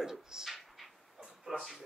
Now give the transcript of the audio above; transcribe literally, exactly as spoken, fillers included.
大丈夫です。あとプラスで。